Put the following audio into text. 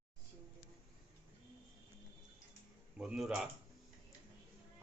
বন্ধুরা।